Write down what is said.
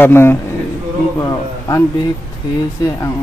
Ani bihik thwiwi se ang.